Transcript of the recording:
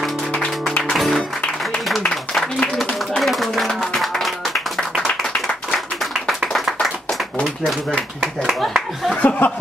メリークリスマス。ありがとうございます。本気薬剤聞きたいわ。